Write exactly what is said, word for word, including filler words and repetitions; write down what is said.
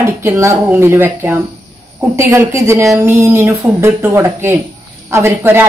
പഠിക്കുന്ന റൂമിൽ വെക്കാം. കുട്ടികൾക്ക് ഇതിന് മീനിന് ഫുഡ് ഇട്ട് കൊടുക്കുകയും അവർക്കൊരു.